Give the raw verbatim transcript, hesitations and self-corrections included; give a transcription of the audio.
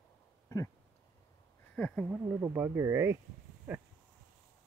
What a little bugger, eh?